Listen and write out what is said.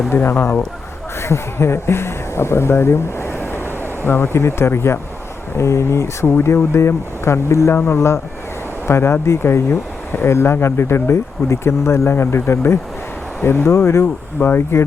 എന്തിനാണോ ആവോ. അപ്പോൾ എന്തായാലും നമുക്കിനി തെറിക്കാം. ഇനി സൂര്യോദയം കണ്ടില്ല എന്നുള്ള പരാതി കഴിഞ്ഞു. എല്ലാം കണ്ടിട്ടുണ്ട്, ഉദിക്കുന്നതെല്ലാം കണ്ടിട്ടുണ്ട്. എന്തോ ഒരു ഭാഗ്യക്കേട്.